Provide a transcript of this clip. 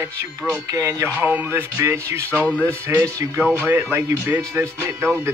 You broke and you're homeless, bitch. You soulless hits. You go hit like you bitch. That's lit though. The